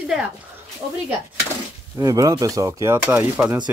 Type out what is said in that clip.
Ideal. Obrigada. Lembrando, pessoal, que ela tá aí fazendo